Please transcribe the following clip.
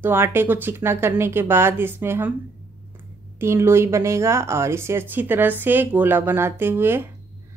तो आटे को चिकना करने के बाद इसमें हम 3 लोई बनेगा और इसे अच्छी तरह से गोला बनाते हुए।